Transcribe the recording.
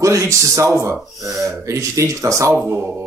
Quando a gente se salva, a gente entende que está salvo?